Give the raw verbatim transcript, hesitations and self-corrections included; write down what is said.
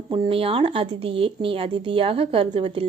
உண்மையான அதிதியை நீ அதிதியாக கருதுவதில்லை.